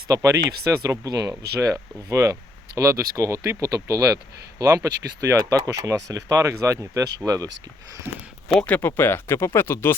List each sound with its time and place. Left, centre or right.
0.1 s speech: right
0.8 s speech: right
1.4 s speech: right
4.5 s speech: right
7.3 s speech: right
8.6 s speech: left
9.0 s speech: left